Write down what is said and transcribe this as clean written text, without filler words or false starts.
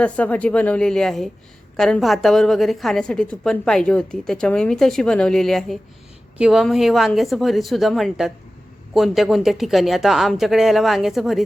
रस्सा भाजी बनवलेली आहे, कारण भातावर वगैरे खाण्यासाठी तू पण पाहिजे होती, त्याच्यामुळे मी तशी बनवलेली आहे. किंवा मग हे वांग्याचं भरीतसुद्धा म्हणतात कोणत्या कोणत्या ठिकाणी. आता आमच्याकडे याला वांग्याचं भरीत.